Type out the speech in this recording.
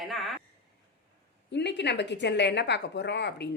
ஏன்னா இன்னைக்கு நம்ம கிச்சனில் என்ன பார்க்க போகிறோம் அப்படின்னா,